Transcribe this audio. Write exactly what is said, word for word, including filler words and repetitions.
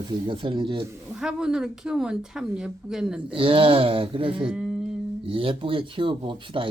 그래서 이것을 이제 화분으로 키우면 참 예쁘겠는데. 예, 그래서 음. 예쁘게 키워 봅시다.